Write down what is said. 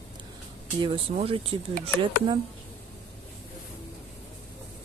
Где вы сможете бюджетно.